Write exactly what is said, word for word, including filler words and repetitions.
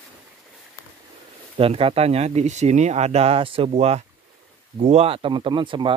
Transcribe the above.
Dan katanya di sini ada sebuah gua teman-teman.